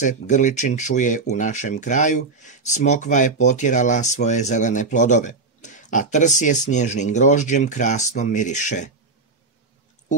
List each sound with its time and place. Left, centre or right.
0.0 s speech: left